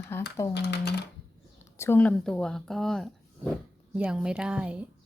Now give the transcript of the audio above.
นะคะตรง ช่วงลำตัวก็ ยังไม่ได้